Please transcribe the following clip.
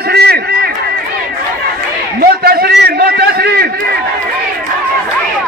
منتصرين منتصرين.